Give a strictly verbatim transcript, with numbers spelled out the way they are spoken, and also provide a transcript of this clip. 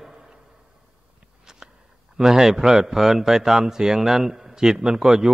ไม่ให้เพลิดเพลินไปตามเสียงนั้นจิตมันก็ยุ